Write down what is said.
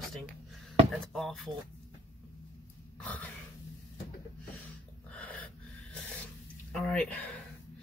That's awful. Alright.